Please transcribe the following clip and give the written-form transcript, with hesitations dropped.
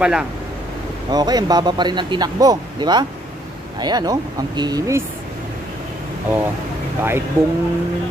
Pa lang. Okay, ang baba pa rin ng tinakbo, di ba? Ayan, oh, ang kinis. Oh, kahit buong